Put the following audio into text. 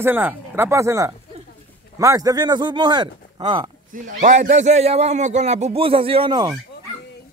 Traspásenla, traspásenla. Max, defiende a su mujer. Ah. Va, entonces ya vamos con la pupusa, ¿sí o no?